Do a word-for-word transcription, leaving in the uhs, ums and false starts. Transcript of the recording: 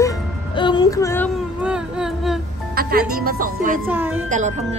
อึมครึม อากาศดีมาสองวัน เสียใจ แต่เราทำงาน